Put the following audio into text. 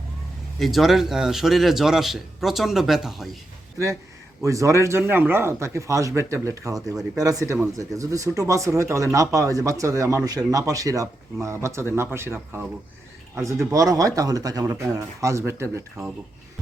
এই জ্বরের শরীরে জ্বর আসে, প্রচণ্ড ব্যথা হয়, ওই জ্বরের জন্য আমরা তাকে first bed tablet খাওয়াতে পারি, প্যারাসিটামল জাতীয়। যদি ছোটো বাছুর হয় তাহলে নাপা, ওই যে বাচ্চাদের মানুষের নাপা সিরাপ, বাচ্চাদের নাপা সিরাপ খাওয়াবো। আর যদি বড় হয় তাহলে তাকে আমরা first bed tablet খাওয়াবো।